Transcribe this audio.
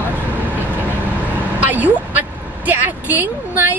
Are you attacking my